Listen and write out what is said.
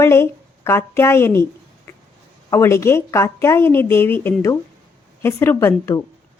ಅವಳೇ ಕಾತ್ಯಾಯನಿ. ಅವಳಿಗೆ ಕಾತ್ಯಾಯನಿ ದೇವಿ ಎಂದು ಹೆಸರು ಬಂತು.